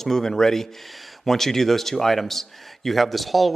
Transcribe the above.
Move-in ready. Once you do those two items, you have this hallway.